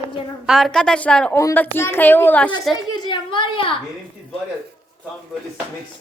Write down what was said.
Arkadaşlar, 10 dakikaya ulaştık. Gireceğim var ya. Benimki var ya, tam böyle sinek.